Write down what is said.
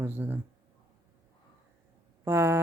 Додам.